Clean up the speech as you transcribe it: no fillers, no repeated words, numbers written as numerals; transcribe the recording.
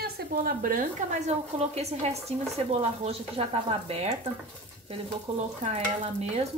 A cebola branca, mas eu coloquei esse restinho de cebola roxa que já estava aberta. Eu vou colocar ela mesmo.